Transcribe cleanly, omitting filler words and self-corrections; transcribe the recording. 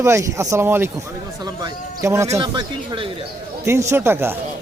ভাই আসসালামু আলাইকুম, কেমন আছেন? 300 টাকা।